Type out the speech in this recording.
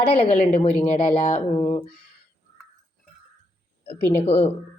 ഇലകളുണ്ട്. മുരിങ്ങയുടെ ഇല, പിന്നെ.